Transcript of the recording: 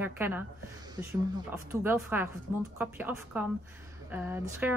Herkennen. Dus je moet nog af en toe wel vragen of het mondkapje af kan. De schermen.